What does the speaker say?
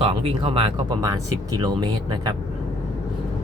2วิ่งเข้ามาก็ประมาณ 10 กิโลเมตรนะครับ